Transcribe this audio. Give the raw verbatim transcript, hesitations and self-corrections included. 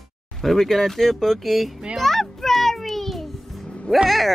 What are we gonna do, Pookie? Strawberries. Where?